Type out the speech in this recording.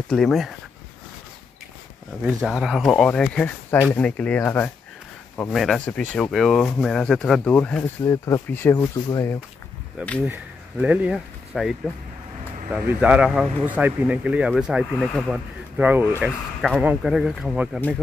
में अभी जा रहा हूँ और एक है चाय लेने के लिए आ रहा है और मेरा से पीछे हो गए, वो मेरा से थोड़ा दूर है इसलिए थोड़ा पीछे हो चुका है। अभी ले लिया चाय तो अभी जा रहा हूँ चाय पीने के लिए। अभी चाय पीने के बाद थोड़ा काम वाम करेगा, काम वाम करने के।